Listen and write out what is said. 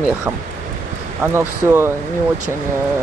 Мехом. Оно все не очень.